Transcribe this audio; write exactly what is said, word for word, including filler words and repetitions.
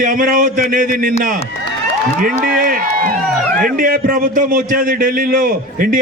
అమరావతి అనేది నిన్న NDA NDA ప్రభుత్వం వచ్చేది ఢిల్లీలో ఎన్డీఏ.